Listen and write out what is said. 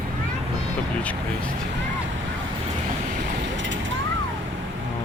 Вот табличка есть.